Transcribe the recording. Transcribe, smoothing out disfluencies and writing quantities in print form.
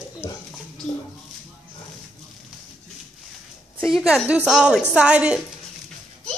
See, you got Deuce all excited.